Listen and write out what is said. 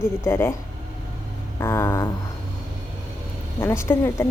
ಇದ್ದಾರೆ. ನಾನು ಅಷ್ಟನ್ನು ಹೇಳ್ತೇನೆ.